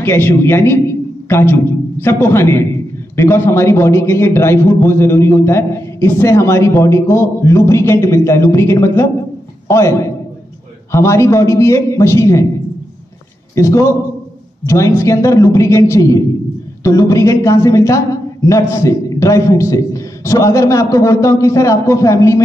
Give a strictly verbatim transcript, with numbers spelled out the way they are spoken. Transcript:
Cashew यानी काजू सबको खाने हैं, because हमारी बॉडी के लिए ड्राई फ्रूट बहुत जरूरी होता है। इससे हमारी बॉडी को लुब्रिकेंट मिलता है। लुब्रिकेंट मतलब ऑयल। हमारी बॉडी भी एक मशीन है, इसको जॉइंट्स के अंदर लुब्रिकेंट चाहिए। तो लुब्रिकेंट कहां से मिलता है? नट्स से, ड्राई फ्रूट से। सो, अगर मैं आपको बोलता हूं कि सर आपको फैमिली में।